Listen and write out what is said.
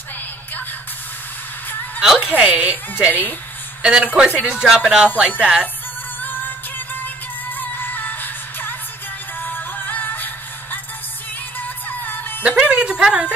Okay, Jennie. And then of course they just drop it off like that. They're pretty big in Japan, aren't they?